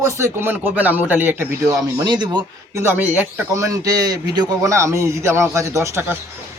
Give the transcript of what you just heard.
অবশ্যই কমেন্ট করবেন, আমি ওটা নিয়ে একটা ভিডিও আমি বানিয়ে দিব। কিন্তু আমি একটা কমেন্টে ভিডিও করবো না। আমি যদি আমার কাছে 10 টাকা।